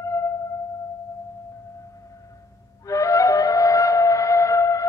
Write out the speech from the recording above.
(no speech)